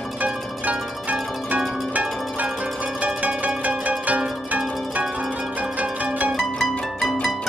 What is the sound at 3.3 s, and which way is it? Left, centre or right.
Zither, right.